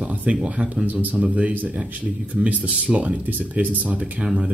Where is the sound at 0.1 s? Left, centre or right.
Right.